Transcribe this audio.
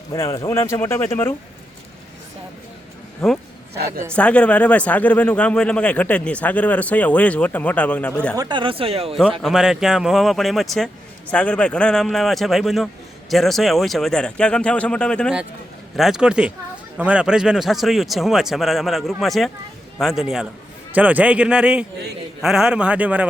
બનાવેલા છે. શું નામ છે મોટા ભાઈ તમારું? હું સાગરભાઈ. અરે ભાઈ, સાગરભાઈનું કામ હોય એટલે કાંઈ ઘટે જ નહીં. સાગરભાઈ રસોઈયા હોય જ મોટા મોટા ભાગના બધા. મોટા રસોઈયા હોય. તો અમારે ત્યાં મવામાં પણ એમ જ છે. સાગરભાઈ ઘણા નામના એવા છે ભાઈબંધો જે રસોઈયા હોય છે વધારે. ક્યાં ગામથી આવો છો મોટા ભાઈ તમે? રાજકોટથી. અમારા પરેશભાઈનું સાસરિયું જ છે. શું વાત છે, અમારા ગ્રુપમાં છે. વાંધો નહીં, હાલો ચલો. જય ગિરનારી, હર હર મહાદેવ મારા.